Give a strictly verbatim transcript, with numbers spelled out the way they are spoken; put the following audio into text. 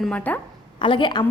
అనమాట. అలాగే.